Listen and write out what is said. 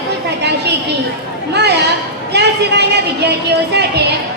થતા શીખી. મારા ક્લાસ સિવાયના વિદ્યાર્થીઓ સાથે.